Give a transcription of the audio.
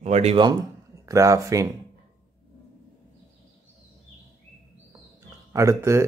வடிவம் கிராஃபின். அடுத்து